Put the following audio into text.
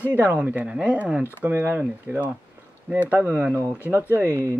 しいだろうみたいなね、ツッコミがあるんですけど、ね、多分気の強い。